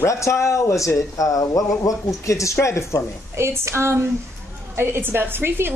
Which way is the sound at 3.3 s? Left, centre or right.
Right.